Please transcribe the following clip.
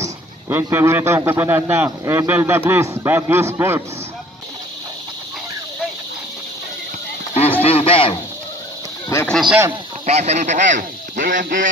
In favor nitong kupunan ng MLWS Baguio Sports. Still by Sexy Sean. Pasa dito kay JMJ.